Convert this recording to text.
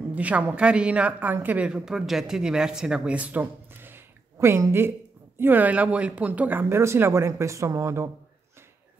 Diciamo carina anche per progetti diversi da questo. Quindi io lavoro il punto gambero si lavora in questo modo.